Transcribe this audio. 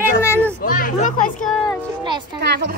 Pelo menos uma coisa que eu te presto, né? Tá, vamos.